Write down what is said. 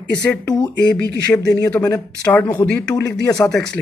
इसे 2ab की shape देनी है, तो मैंने स्टार्ट में खुद ही 2 लिख दिया, साथ x लिख।